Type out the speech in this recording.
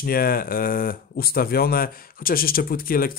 ustawione, chociaż jeszcze płytki elektroniczne.